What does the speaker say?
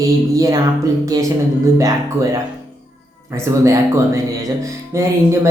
ഈ ഒരു ആപ്ലിക്കേഷനിൽ നിന്ന് ബാക്ക് വരാം. അപ്പോൾ ബാക്ക് വന്നതിന് ശേഷം നേരെ ഇന്ത്യൻ.